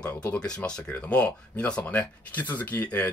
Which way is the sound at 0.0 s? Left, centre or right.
Centre.